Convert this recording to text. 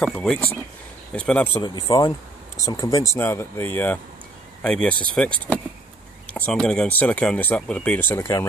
Couple of weeks. It's been absolutely fine. So I'm convinced now that the ABS is fixed. So I'm going to go and silicone this up with a bead of silicone.